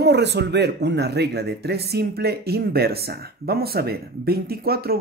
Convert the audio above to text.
¿Cómo resolver una regla de 3 simple inversa? Vamos a ver, 24